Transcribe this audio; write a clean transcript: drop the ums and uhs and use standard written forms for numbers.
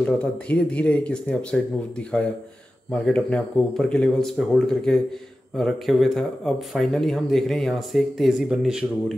रहा था, धीरे धीरे एक इसने अपसाइड मूव दिखाया, मार्केट अपने आप को ऊपर के लेवल्स पे होल्ड करके रखे हुए था। अब फाइनली हम देख रहे हैं यहाँ से एक तेज़ी बननी शुरू हो रही।